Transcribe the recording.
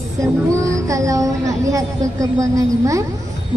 Semua kalau nak lihat perkembangan Iman.